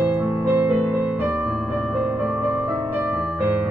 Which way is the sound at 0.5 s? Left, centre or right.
Right.